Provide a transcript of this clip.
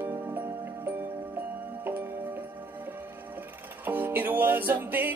It was a big.